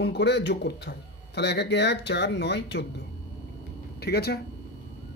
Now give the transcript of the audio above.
গুণ করে যোগ করতে হয়। তাহলে 1 1 1, 4 9 14, ঠিক আছে।